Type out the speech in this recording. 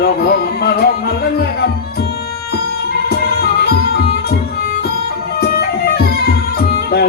ลองมาลองมาเล่นเลยครับ